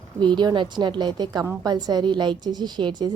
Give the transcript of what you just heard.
Video నచ్చినట్లయితే compulsory like చేసి, share చేసి.